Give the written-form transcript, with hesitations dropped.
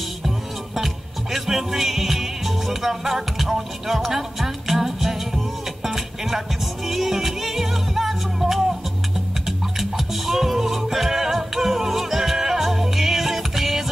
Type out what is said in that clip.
It's been 3 years since I'm knocking on your door. Knock, knock, knock, babe. And I can still knock some more. Ooh, girl, is it feasible?